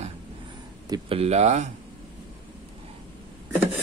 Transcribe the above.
Dibelah.